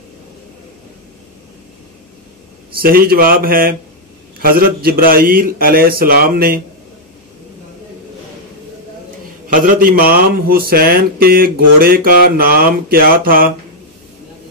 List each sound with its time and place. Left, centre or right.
2.7 s speech: right
9.5 s speech: right